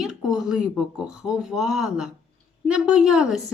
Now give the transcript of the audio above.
Нірку глибоко ховала, не боялася.